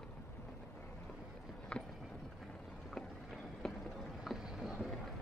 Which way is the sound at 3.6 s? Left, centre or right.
Centre.